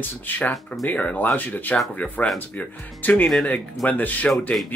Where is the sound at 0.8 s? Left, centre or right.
Left.